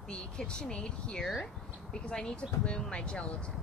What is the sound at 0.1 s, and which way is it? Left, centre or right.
Speech, centre.